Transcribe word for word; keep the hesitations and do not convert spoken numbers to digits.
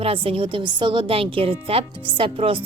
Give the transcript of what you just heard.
Раз сьогодні готуємо солоденький рецепт, все просто.